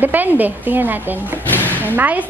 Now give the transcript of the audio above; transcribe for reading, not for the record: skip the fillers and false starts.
Depende. Tingnan natin. Ayan, maayos.